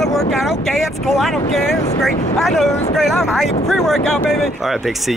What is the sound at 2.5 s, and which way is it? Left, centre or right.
Speech, centre.